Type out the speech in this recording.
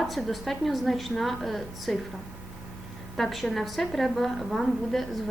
Це достатньо значна цифра. Так що на все треба вам буде звернути.